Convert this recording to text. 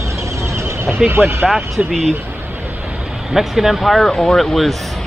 I think, went back to the Mexican Empire, or it was